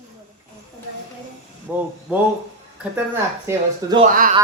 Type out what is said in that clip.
બહુ બહુ ખતરનાક છે વસ્તુ. જો આ.